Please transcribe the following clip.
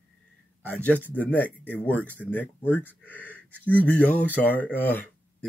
I adjusted the neck. It works. The neck works. Excuse me, y'all. Sorry. It